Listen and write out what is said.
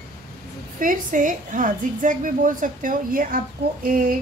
फिर से हाँ, जिगजैग भी बोल सकते हो। ये आपको 1।